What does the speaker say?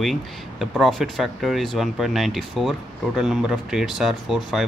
The profit factor is 1.94. Total number of trades are 45.